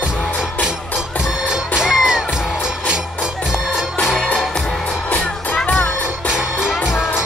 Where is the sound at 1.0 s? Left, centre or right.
Centre.